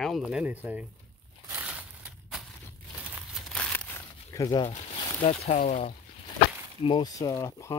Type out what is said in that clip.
Than anything, because that's how most